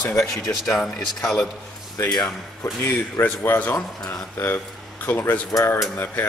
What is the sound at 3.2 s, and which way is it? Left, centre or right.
Speech, left.